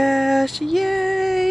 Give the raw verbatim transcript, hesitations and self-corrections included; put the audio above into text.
Yay!